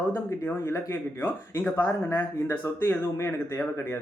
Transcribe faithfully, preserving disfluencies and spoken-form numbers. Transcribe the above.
கௌதம் கிட்டயும் இலக்கிய கிட்டயும், இங்க பாருங்கண்ணே, இந்த சொத்து எதுவுமே எனக்கு தேவை கிடையாது.